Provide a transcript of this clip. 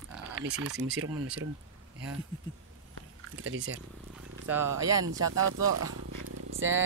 Sige, sige, masirom man, masirom. Ayan. Kita din, sir. So, ayan, shout out po. Sir.